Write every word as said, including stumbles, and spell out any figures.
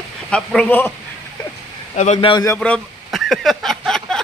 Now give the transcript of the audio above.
Approve mo. Abag na siya, prob.